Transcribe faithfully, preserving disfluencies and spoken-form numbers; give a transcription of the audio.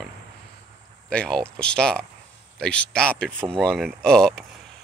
They halt the stop. They stop it from running up.